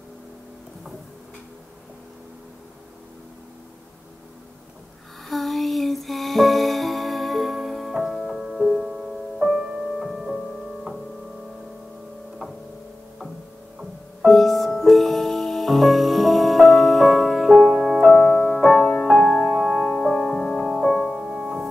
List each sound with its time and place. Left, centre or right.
5.3 s music: centre
14.2 s music: centre